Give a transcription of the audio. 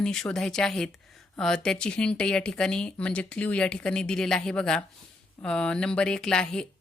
शोधायचे आहेत. त्याची हिंट या ठिकाणी म्हणजे क्ल्यू या ठिकाणी दिलेला आहे बघा. नंबर 1ला आहे.